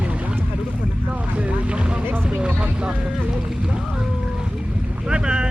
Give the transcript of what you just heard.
เดี๋ยวโมจะพาทุกคนนะคะไปว่ายน้ำใน Lake Swing กันเลยค่ะ Let's go. Bye bye.